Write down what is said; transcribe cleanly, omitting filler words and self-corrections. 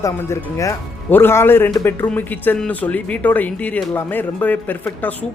அமைஞ்சிருக்குங்க. ஒரு hall, 2 bedroom, கிச்சன்னு சொல்லி வீட்டோட இன்டீரியர் எல்லாமே ரொம்பவே பெர்ஃபெக்டாக.